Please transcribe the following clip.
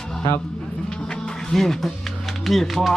ครับ นี่พอ